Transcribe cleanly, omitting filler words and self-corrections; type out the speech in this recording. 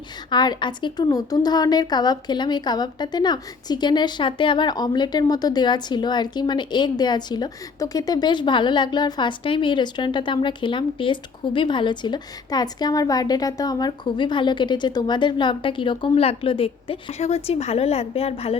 আর আজকে একটু নতুন ধরনের কাবাব খেলাম। এই কাবাবটাতে না চিকেনের সাথে আবার অমলেটের মতো দেওয়া ছিল আর কি, মানে এগ দেওয়া ছিল, তো খেতে বেশ ভালো লাগলো। আর ফার্স্ট টাইম এই রেস্টুরেন্টটাতে আমরা খেলাম, টেস্ট খুবই ভালো ছিল। তা আজকে আমার বার্থডেটা তো আমার খুবই ভালো কেটেছে। তোমাদের ব্লগটা কীরকম লাগলো দেখতে? আশা করছি ভালো লাগবে। আর ভালো।